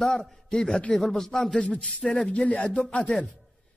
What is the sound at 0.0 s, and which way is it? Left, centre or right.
Speech, centre.